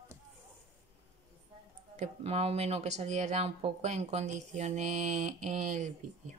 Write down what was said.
Que más o menos que saliera un poco en condiciones el vídeo.